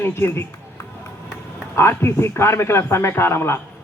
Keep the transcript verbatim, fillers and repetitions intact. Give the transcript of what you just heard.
RTC కార్మికుల సమ్మె కాలంలో.